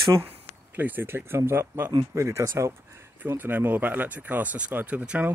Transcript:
Please do click the thumbs up button, really does help. If you want to know more about electric cars, subscribe to the channel.